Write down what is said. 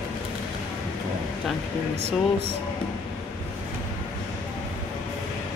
Dunk it in the sauce.